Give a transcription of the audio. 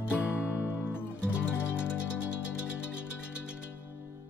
(no speech)